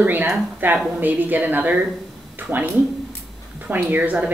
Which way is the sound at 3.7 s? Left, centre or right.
Right.